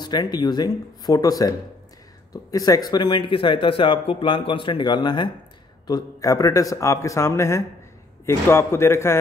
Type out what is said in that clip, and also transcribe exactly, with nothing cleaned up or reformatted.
Constant using photocell. तो इस experiment की सहायता से आपको प्लांक कांस्टेंट निकालना है। तो एपरेटस आपके सामने है, एक तो आपको दे रखा है।